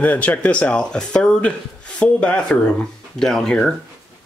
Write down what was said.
And then check this out, a third full bathroom down here.